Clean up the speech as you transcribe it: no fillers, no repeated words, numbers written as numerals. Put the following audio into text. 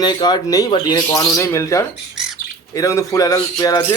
Card নেই বা DNA করানো নেই মেলটার। এটা কিন্তু full adult pair আছে।